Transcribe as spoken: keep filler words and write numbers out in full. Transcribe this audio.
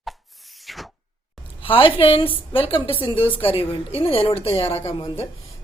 Hi friends, welcome to Sindhu's Curry World. ഇന്ന് ഞാനിവിടെ തയ്യാറാക്കാൻ പോകുന്നത്